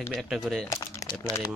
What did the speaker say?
থাকবে একটা করে আপনার এই।